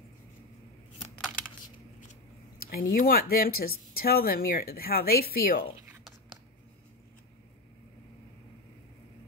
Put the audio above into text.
And you want them to tell them how they feel.